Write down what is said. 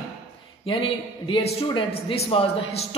Yani dear students, this was the